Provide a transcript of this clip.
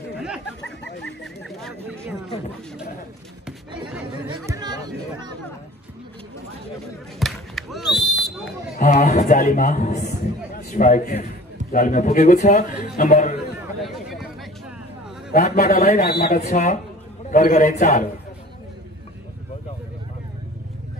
जालीमा strike जालीमा पुगेको छ। Number रातमाटालाई Ratmata 6, गरगरे 4।